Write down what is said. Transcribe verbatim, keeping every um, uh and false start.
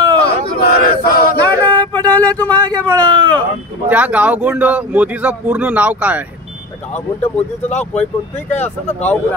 नाना पटोले तुम आगे बढ़ो. त्या गावगुंड मोदीचं पूर्ण नाव काय आहे? गावगुंड मोदीचं नाव कोई कोणतंही काय असं ना गावगुंड.